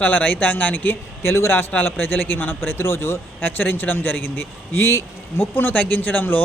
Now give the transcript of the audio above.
రైతాంగానికి, తెలుగు రాష్ట్రాల ప్రజలకి మనం ప్రతిరోజు హెచ్చరించడం జరిగింది. ఈ ముప్పును తగ్గించడంలో.